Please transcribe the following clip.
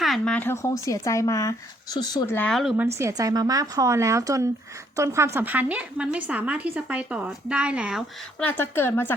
ผ่านมาเธอคงเสียใจมาสุดๆแล้ว หรือมันเสียใจมามากพอแล้วจนความสัมพันธ์เนี่ยมันไม่สามารถที่จะไปต่อได้แล้วมันอาจจะเกิดมาจาก